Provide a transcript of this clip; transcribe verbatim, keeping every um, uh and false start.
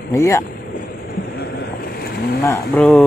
Iya. Kena, bro.